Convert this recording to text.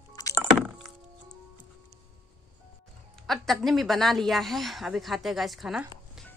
और चटनी भी बना लिया है, अभी खाते हैं गाइस खाना।